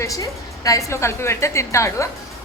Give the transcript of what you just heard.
చేసి రైస్లో కలిపి పెడితే తింటాడు.